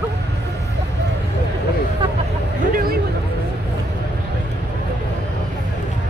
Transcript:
Literally.